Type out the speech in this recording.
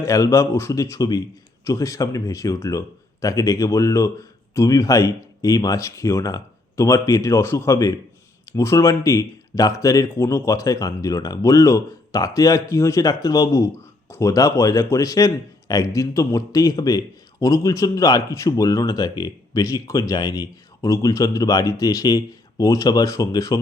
Album ওষুধের ছবি চোখের সামনে ভেসে উঠল। তাকে ডেকে বলল, তুমি ভাই এই মাছ খেও না, তোমার পেটের অসুখ হবে। মুসলমানটি ডাক্তারের কোনো কথায় কান দিল না, বলল, তাতে আর কি হয়েছে ডাক্তারবাবু, খোদা পয়দা করেছেন, একদিন তো মরতেই হবে। অনুকূলচন্দ্র আর কিছু বলল না তাকে। বেশিক্ষণ যায়নি, অনুকূলচন্দ্র বাড়িতে এসে পৌঁছাবার সঙ্গে সঙ্গে।